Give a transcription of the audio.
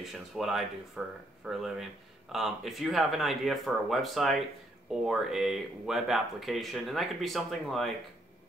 What I do for a living. If you have an idea for a website or a web application, and that could be something like